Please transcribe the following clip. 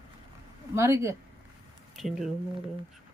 മാറിക്ക്. ചിന്തു.